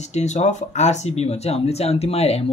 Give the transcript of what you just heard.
Resistance of RCB भन्छ। हामीले चाहिँ अन्तिममा।